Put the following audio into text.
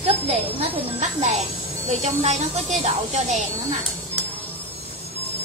Cúp điện thì mình bắt đèn, vì trong đây nó có chế độ cho đèn nữa nè.